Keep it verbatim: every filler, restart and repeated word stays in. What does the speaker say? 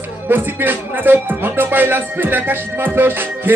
Bust the brain in a duck, Magnum barrel and spin like a shit my flush.